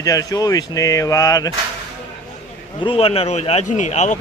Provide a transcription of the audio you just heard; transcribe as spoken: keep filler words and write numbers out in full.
હજાર ચોવીસને વાર ગુરુવારના રોજ આજની આવક.